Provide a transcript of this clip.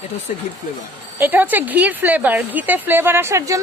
এটা হচ্ছে ঘি ফ্লেভার। এটা হচ্ছে ঘির ফ্লেভার, ঘিতে ফ্লেভার আসার জন্য।